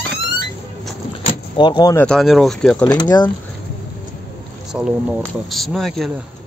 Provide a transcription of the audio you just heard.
Orqa oyna tonirovka qilingan. Salonning orqa qismi akalar.